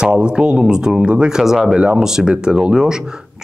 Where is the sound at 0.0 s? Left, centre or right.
Centre.